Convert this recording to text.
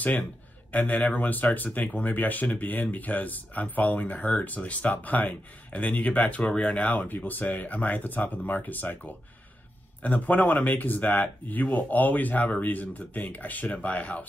In. And then everyone starts to think, well, maybe I shouldn't be in because I'm following the herd. So they stop buying. And then you get back to where we are now and people say, am I at the top of the market cycle? And the point I want to make is that you will always have a reason to think I shouldn't buy a house.